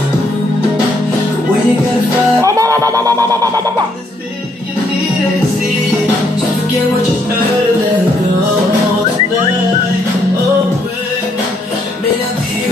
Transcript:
The way you gotta fight. You need to see. Just forget what you heard and let go tonight. Oh, babe, it may not be.